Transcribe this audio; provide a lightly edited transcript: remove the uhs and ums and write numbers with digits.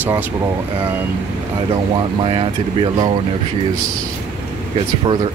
Hospital, and I don't want my auntie to be alone if she gets further.